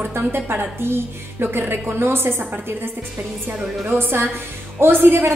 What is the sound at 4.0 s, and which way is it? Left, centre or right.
A woman's voice, right.